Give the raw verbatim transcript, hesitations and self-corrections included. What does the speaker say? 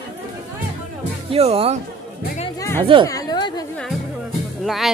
के हो हजुर? ल।